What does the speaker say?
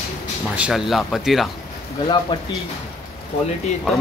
माशाल्लाह, पतीरा. गला पट्टी, क्वालिटी. और.